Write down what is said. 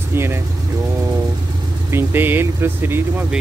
Né? Eu pintei ele e transferi de uma vez.